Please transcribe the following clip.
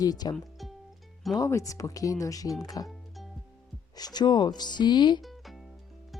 Дітям, мовить спокійно жінка. Що, всі?